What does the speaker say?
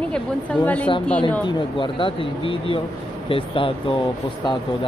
Che buon San Valentino. Buon San Valentino, e guardate il video che è stato postato da